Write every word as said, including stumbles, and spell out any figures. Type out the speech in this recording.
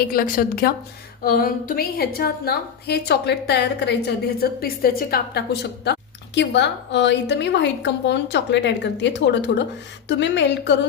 एक लक्षात घ्या, तुम्ही ह्याच्यात ना हे चॉकलेट तयार करायच्या आधी ह्याच्यात पिस्त्याचे काप टाकू शकता किंवा इथं मी white compound chocolate add करते थोडं थोडं. तुम्ही मेल्ट करून.